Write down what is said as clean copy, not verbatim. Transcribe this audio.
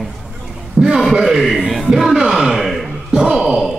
Now batting, number 9, Paul.